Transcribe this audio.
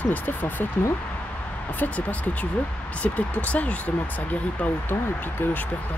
Mais Steph, en fait, non. En fait, c'est pas ce que tu veux. Puis c'est peut-être pour ça, justement, que ça guérit pas autant et puis que je perds pas.